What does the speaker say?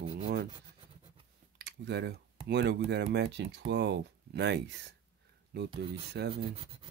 1. We got a winner. We got a matching 12. Nice. No 37.